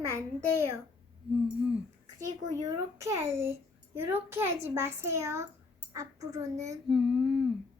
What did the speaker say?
안 돼요. 그리고 요렇게 하지 마세요. 앞으로는.